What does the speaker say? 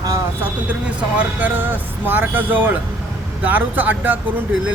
स्वातंत्र्यवीर सावरकर स्मारकाजवळ दारूचा अड्डा करून ठेवलेला.